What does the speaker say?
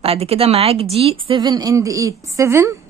بعد كده معاك دي 7 and 8، 7.